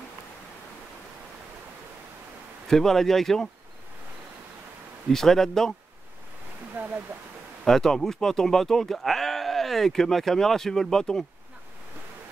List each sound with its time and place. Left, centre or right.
2.7 s speech: centre
5.1 s speech: centre
6.8 s a sound: right
7.6 s speech: centre